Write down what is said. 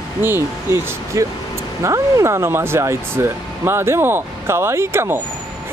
219。なんなのマジあいつ。まあでも可愛いかも。